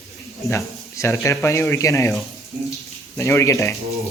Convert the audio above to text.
ഇതാ ശർക്കരപ്പാനി ഒഴിക്കാനായോ? ഞാൻ ഒഴിക്കട്ടെ?